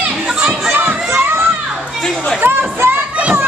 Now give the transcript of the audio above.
Single leg. Go, Zach! Come on!